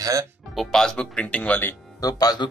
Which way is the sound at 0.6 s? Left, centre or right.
Centre.